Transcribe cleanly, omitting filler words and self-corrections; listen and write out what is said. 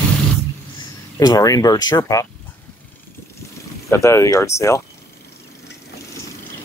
Here's my Rainbird Sure Pop. Got that at a yard sale.